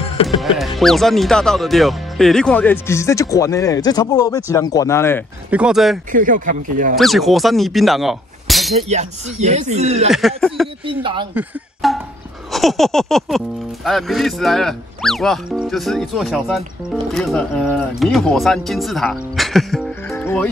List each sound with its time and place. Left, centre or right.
0.0 s music: centre
0.7 s speech: centre
6.1 s speech: centre
7.0 s speech: centre
8.8 s speech: centre
10.1 s speech: centre
10.9 s speech: centre
11.8 s speech: centre
12.4 s a sound: centre
13.8 s speech: centre